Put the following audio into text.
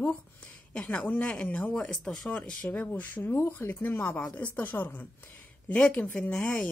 إحنا قلنا ان هو استشار الشباب والشيوخ الاتنين مع بعض، استشارهم، لكن في النهاية.